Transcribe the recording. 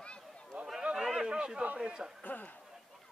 Dobre, už si to predsa.